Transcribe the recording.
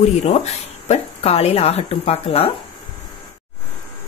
ஊறிடும். இப்போ காலையில் ஆகட்டும் பார்க்கலாம்.